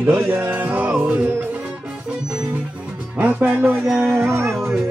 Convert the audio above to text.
Ló yẹ ọ́ òye. Ọpẹ́ ló yẹ ọ́ òye.